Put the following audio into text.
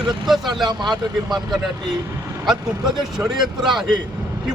रक्त सांडल्या महाराष्ट्र निर्माण करण्यासाठी आणि तुमचं जे षडयंत्र आहे की.